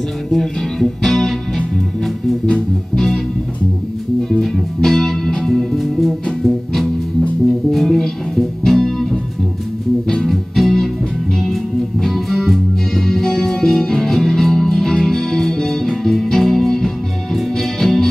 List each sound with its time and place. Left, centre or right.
0.3 s music: centre
4.2 s music: centre
10.2 s music: centre